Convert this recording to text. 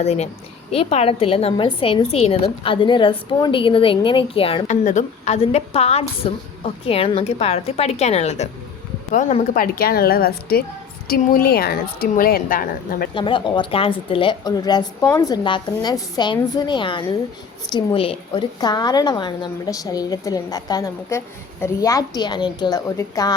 അതിന് ഈ പാഠത്തിൽ നമ്മൾ സെൻസ് ചെയ്യുന്നതും അതിന് റെസ്പോണ്ട് ചെയ്യുന്നത് എങ്ങനെയൊക്കെയാണ് എന്നതും അതിന്റെ പാർട്സും ഒക്കെയാണ് നമുക്ക് ഈ പാഠത്തിൽ പഠിക്കാനുള്ളത്. അപ്പോൾ നമുക്ക് പഠിക്കാനുള്ളത് ഫസ്റ്റ് സ്റ്റിമുലിയാണ്. സ്റ്റിമുലി എന്താണ്? നമ്മുടെ ഓർഗാനിസത്തിൽ ഒരു റെസ്പോൺസ് ഉണ്ടാക്കുന്ന സെൻസിനെയാണ് സ്റ്റിമുലി. ഒരു കാരണമാണ് നമ്മുടെ ശരീരത്തിൽ ഉണ്ടാക്കാൻ നമുക്ക് റിയാക്ട് ചെയ്യാനായിട്ടുള്ള ഒരു.